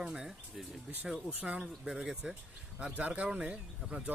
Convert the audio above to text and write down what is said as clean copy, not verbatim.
কারণে বিশ্বের উষ্ণায়ন বেড়ে গেছে, আর যার কারণে আপনার।